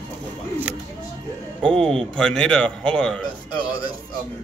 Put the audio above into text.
Oh, Ponyta Holo. That's.